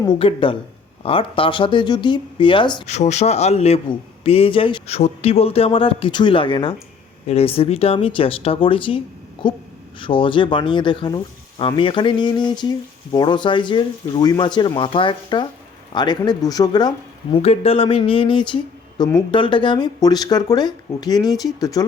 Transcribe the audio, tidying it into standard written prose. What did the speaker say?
মুগের ডাল, আর তার সাথে যদি পেঁয়াজ, শসা আর লেবু পেয়ে যাই, সত্যি বলতে আমার আর কিছুই লাগে না। রেসিপিটা আমি চেষ্টা করেছি খুব সহজে বানিয়ে দেখানোর। আমি এখানে নিয়ে নিয়েছি বড় সাইজের রুই মাছের মাথা একটা, আর এখানে 200 গ্রাম মুগের ডাল আমি নিয়ে নিয়েছি। তো মুগ ডালটাকে আমি পরিষ্কার করে উঠিয়ে নিয়েছি। তো চলো।